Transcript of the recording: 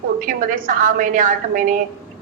कोठीमध्ये 6 महिने, 8 महिने.